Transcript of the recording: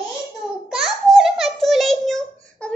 നോക്കാൻ പോലും പറ്റൂലായിരുന്നു.